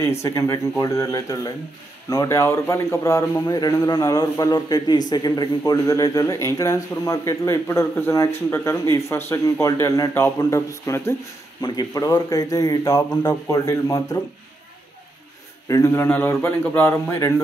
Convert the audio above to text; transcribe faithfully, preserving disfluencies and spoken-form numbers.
ఈ సెకండ్ రకం క్వాలిటీ ధరలు అయితే ఉన్నాయి. నూట యాభై రూపాయలు ఇంకా ప్రారంభమై రెండు వందల నలభై రూపాయల వరకు అయితే ఈ సెకండ్ రకం క్వాలిటీ ధరలు అయితే ఉన్నాయి. ఇంకా ట్రాన్స్ఫర్ మార్కెట్లో ఇప్పటివరకు యాక్షన్ ప్రకారం ఈ ఫస్ట్ రకం క్వాలిటీ అలానే top and top చూసుకుని అయితే మనకి ఇప్పటివరకు అయితే ఈ top and top క్వాలిటీలు మాత్రం రెండు వందల నలభై రూపాయలు ఇంకా ప్రారంభమై రెండు.